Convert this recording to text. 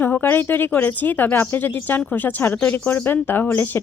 সহকারেই তৈরি করেছি, তবে আপনি যদি চান খোসা ছাড়া তৈরি করবেন তাহলে।